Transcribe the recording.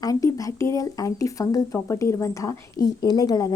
Anti bacterial, anti fungal property ಇರುವಂತಹ ಈ ಎಲೆಗಳ.